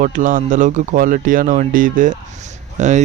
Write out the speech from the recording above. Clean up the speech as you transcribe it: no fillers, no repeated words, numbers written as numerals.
ஓட்டலாம். அந்தளவுக்கு குவாலிட்டியான வண்டி இது.